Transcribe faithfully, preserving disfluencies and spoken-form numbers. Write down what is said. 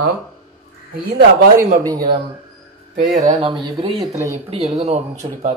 இந்த அபாரீம் அப்படிங்கிற பெயரை நம்ம எபிரேயத்தில் எப்படி எழுதணும் அப்படின்னு சொல்லி.